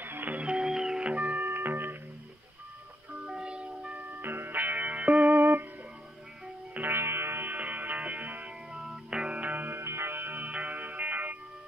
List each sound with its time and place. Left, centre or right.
0.0 s music: right
0.6 s music: centre
1.1 s music: right
1.4 s music: right
3.3 s music: centre
4.2 s music: right
5.3 s music: right
6.7 s music: right
7.5 s music: right
8.7 s music: centre
9.1 s music: centre
9.6 s music: right
10.4 s music: right